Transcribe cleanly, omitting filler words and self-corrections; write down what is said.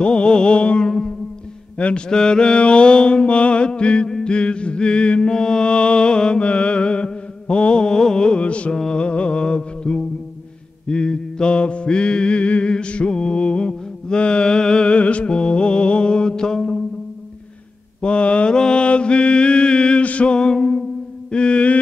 Εν στερεώματι της δυνάμεως αυτού η ταφή σου δέσποτα παραδείσον.